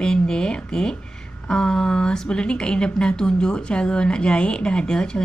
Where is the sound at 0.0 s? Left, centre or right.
Centre.